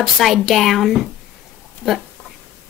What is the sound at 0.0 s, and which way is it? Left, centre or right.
Speech, centre.